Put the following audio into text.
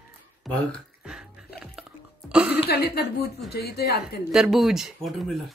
बाघ। कल तरबूज पूछेगी तो याद करना। तरबूज। वाटरमेलन।